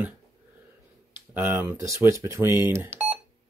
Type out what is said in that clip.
To switch between.